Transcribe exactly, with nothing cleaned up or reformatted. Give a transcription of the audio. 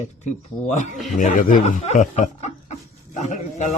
ทืบผัว เมียกระทืบ ตล